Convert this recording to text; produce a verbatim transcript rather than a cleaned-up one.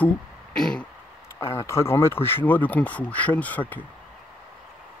Un très grand maître chinois de kung-fu, Chen Fake.